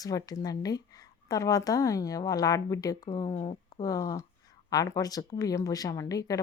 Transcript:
పట్టిందండి. తర్వాత వాళ్ళ ఆడబిడ్డకు ఆడపడుచుకు బియ్యం పోసామండి. ఇక్కడ.